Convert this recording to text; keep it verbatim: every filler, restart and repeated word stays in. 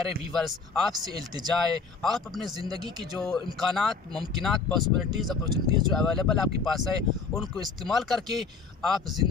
Viewers, आपसे इल्तिजा है, आप अपने ज़िंदगी की जो इम्कानात, मुमकिनात, पॉसिबिलिटीज़, अपॉर्चुनिटीज़ जो अवेलेबल आपके पास है, उनको इस्तेमाल करके आप।